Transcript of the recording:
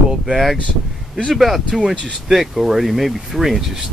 Bags. This is about 2 inches thick already, maybe 3 inches.